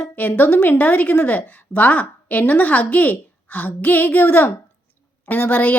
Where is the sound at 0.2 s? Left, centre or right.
Left.